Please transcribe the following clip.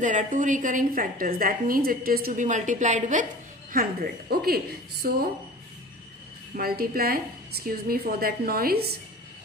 There are two recurring factors. That means it is to be multiplied with 100. Okay, so multiply, excuse me for that noise.